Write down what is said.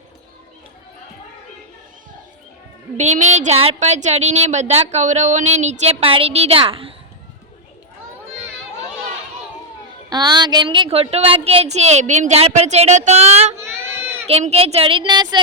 ભીમે ઝાડ પર ચડીને બધા કૌરવોને નીચે પાડી દીધા. હા, કેમ કે ખોટું વાક્ય છે. ભીમ ઝાડ પર ચડ્યો તો? કેમ કે ચડી જ ના.